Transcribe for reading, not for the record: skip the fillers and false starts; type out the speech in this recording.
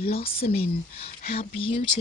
Blossoming. How beautiful.